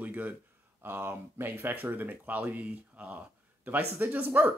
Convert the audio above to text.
Good manufacturer. They make quality devices that just work.